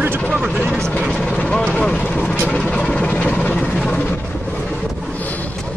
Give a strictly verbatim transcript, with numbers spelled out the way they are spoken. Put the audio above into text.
Люди плавают, я не вижу. Плавают, плавают.